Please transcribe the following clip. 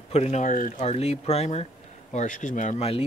Put in our Lee primer, or excuse me, my Lee.